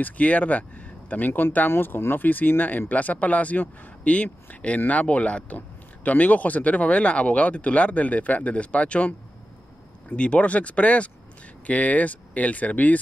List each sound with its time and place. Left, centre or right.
0.0 s speech: left
1.7 s speech: left